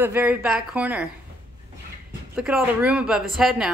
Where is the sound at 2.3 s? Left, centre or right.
Centre.